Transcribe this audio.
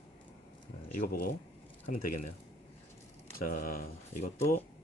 네, 이거 보고 하면 되겠네요. 자, 이것도.